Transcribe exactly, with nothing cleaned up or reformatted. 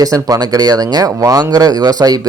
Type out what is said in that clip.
பணம் கிடையாதுங்க. வாங்குகிற விவசாயி.